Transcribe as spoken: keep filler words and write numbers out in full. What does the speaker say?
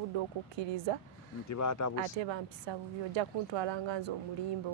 Budde okukkiriza nti baatabuse. Ate bampisa bubi, ojja kuntwala nga nze omulimba.